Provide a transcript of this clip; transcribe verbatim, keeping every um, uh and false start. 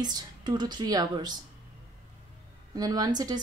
Two to three hours. And then once it is